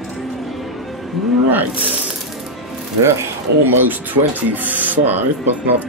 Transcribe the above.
Right. Yeah, almost 25, but not